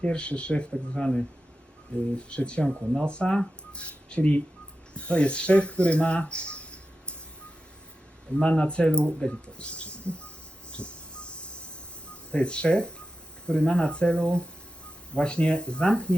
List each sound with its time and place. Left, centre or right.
0.0 s speech: left
2.6 s speech: centre
3.1 s speech: centre
8.4 s speech: left
9.1 s a sound: centre
12.0 s speech: left